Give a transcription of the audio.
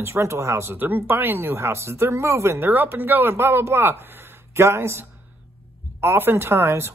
Rental houses, they're buying new houses, they're moving, they're up and going, blah, blah, blah. Guys, oftentimes